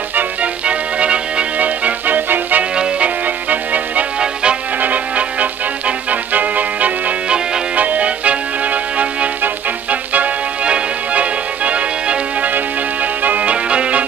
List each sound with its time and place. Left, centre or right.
0.1 s music: right
2.7 s music: centre
3.4 s music: right
4.2 s music: centre
4.7 s music: right